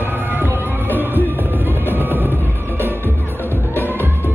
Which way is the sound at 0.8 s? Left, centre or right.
Left.